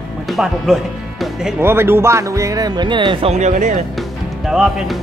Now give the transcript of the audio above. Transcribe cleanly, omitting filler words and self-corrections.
เหมือนที่บ้านผมเลยเหมือนเด้ ผมว่าไปดูบ้านตัวเองก็ได้เหมือนกันเลยทรงเดียวกันนี่เลย แต่ว่าเป็น